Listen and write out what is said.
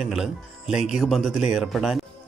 ലൈംഗിക ബന്ധത്തിൽ ഏർപ്പെടാൻ.